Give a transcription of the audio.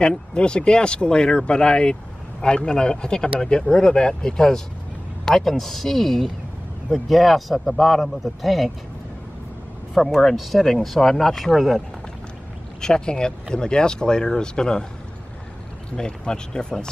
And there's a gascolator, but I think I'm gonna get rid of that because I can see the gas at the bottom of the tank from where I'm sitting, so I'm not sure that checking it in the gascolator is gonna make much difference.